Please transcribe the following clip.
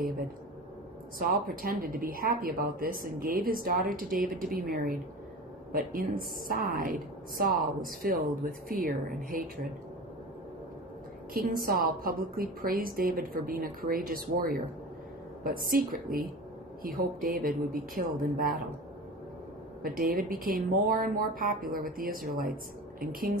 David. Saul pretended to be happy about this and gave his daughter to David to be married. But inside, Saul was filled with fear and hatred. King Saul publicly praised David for being a courageous warrior, but secretly he hoped David would be killed in battle. But David became more and more popular with the Israelites, and King